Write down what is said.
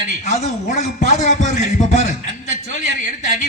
அது உனக்கு பாதுகாப்பா இருக்கு. இப்ப பாரு, அந்த சோழியார் எடுத்து அடி.